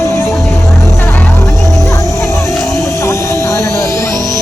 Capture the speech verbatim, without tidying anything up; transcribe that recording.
మొన్నటి వరకు.